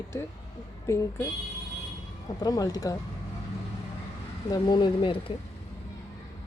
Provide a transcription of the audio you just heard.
White, pink, அப்புறம் multi colour, இந்த மூணு இதுவுமே இருக்குது.